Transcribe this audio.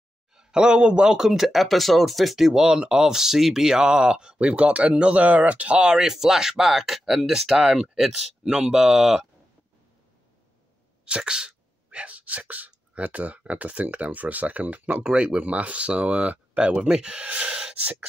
Hello and welcome to episode 51 of CBR. We've got another Atari flashback, and this time it's number 6. Yes, 6. I had to think then for a second. Not great with maths, so bear with me. 6.